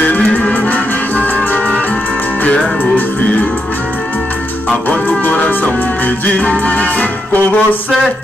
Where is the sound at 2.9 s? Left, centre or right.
Left.